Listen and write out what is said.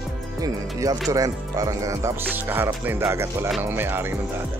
Yun, you have to rent, parang ganun. Tapos kaharap na yung dagat, wala nang may-ari ng dagat.